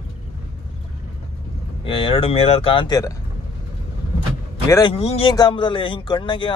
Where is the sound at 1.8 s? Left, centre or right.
Centre.